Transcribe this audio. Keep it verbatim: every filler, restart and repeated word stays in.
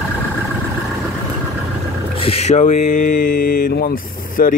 She's showing one thirty.